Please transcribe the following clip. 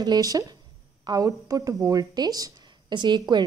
Relation output voltage is equal.